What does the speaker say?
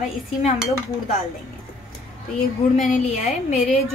इसी में हम लोग गुड़ डाल देंगे। तो ये गुड़ मैंने लिया है। मेरे जो